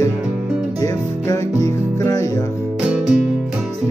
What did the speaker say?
Где, в каких краях.